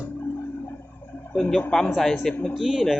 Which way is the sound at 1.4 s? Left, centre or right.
Centre.